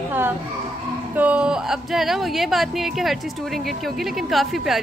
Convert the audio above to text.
हाँ, तो अब जो है ना वो ये बात नहीं है कि हर चीज़ 2 रिंगिट की होगी, लेकिन काफ़ी प्यारी।